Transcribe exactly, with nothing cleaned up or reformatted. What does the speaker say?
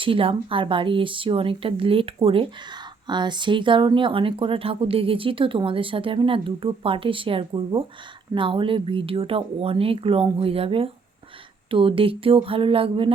ছিলাম আর বাড়ি এসেছি অনেকটা লেট করে, আর সেই কারণে অনেক কটা ঠাকুর দেখেছি। তো তোমাদের সাথে আমি না দুটো পার্টে শেয়ার করব, না হলে ভিডিওটা অনেক লং হয়ে যাবে, তো দেখতেও ভালো লাগবে না।